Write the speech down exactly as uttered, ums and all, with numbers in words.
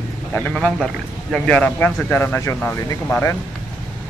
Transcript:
Karena memang yang diharapkan secara nasional ini kemarin.